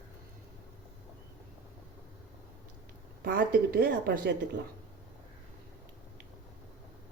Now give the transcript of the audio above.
பார்த்துக்கிட்டு அப்புறம் சேர்த்துக்கலாம்.